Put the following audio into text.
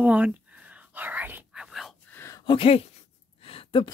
On. Alrighty, I will. Okay. The